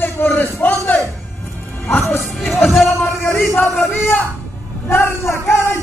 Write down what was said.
Le corresponde a los hijos de la Margarita Bravía dar la cara.